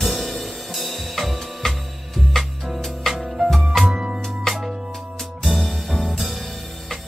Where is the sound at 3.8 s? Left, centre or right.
Right.